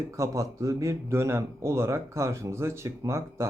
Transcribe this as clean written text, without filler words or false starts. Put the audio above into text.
Kapattığı bir dönem olarak karşımıza çıkmakta.